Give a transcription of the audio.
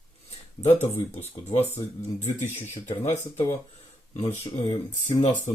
Дата випуску 20 2014 17.